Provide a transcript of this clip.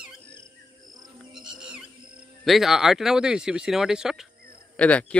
দেখিস আরেকটা নেবো, দেখবি সিনেমাটিক শট। এই দেখ কি।